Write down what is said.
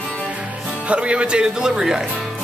How do we imitate a delivery guy?